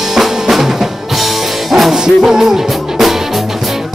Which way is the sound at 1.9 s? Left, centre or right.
Centre.